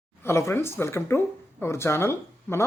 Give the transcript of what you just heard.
Hello friends, welcome to our channel. మన